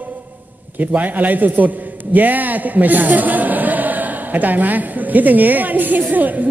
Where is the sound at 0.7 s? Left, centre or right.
Right.